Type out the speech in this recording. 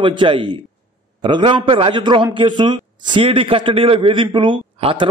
వచ్చాయి. రఘురామపై రాజద్రోహం case, CID కస్టడీలో వేధింపులు, ఆ